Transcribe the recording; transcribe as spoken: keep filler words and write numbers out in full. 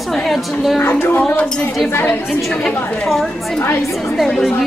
Also had to learn all of the different intricate parts and pieces that were used.